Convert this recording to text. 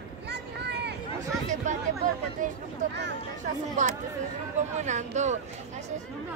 Așa se bate, bă, că tu ești luptător, uite, așa se bate, să-ți rupă mâna în două. Așa.